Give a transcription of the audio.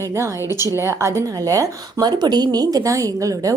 ஆயிடுச்சுல, அதனால மறுபடியும் நீங்க தான் எங்களோட